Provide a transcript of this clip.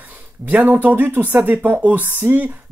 Bien entendu, tout ça dépend aussi